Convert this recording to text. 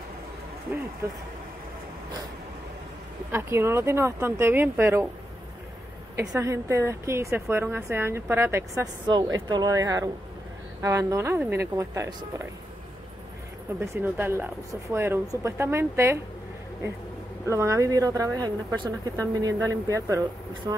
Aquí uno lo tiene bastante bien, pero esa gente de aquí se fueron hace años para Texas, so esto lo dejaron abandonado y miren cómo está eso por ahí. Los vecinos de al lado se fueron. Supuestamente lo van a vivir otra vez. Hay unas personas que están viniendo a limpiar, pero eso.